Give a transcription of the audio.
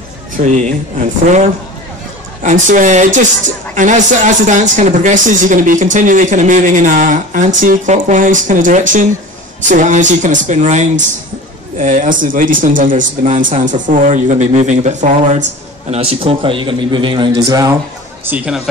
Three and four. And so as the dance kind of progresses, you're going to be continually kind of moving in a anti-clockwise kind of direction. So as you kind of spin round, as the lady spins under the man's hand for four, you're going to be moving a bit forward. And as you polka, you're going to be moving around as well. So you kind of